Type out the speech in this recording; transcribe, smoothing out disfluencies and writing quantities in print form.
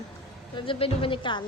เราจะไปดูบรรยากาศ